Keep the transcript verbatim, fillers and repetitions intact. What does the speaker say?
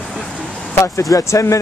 five fifty. We got ten minutes.